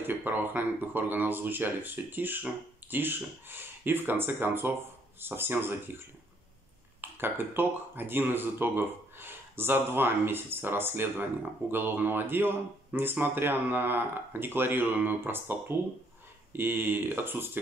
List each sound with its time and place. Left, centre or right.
0.0 s speech: right
16.5 s speech: right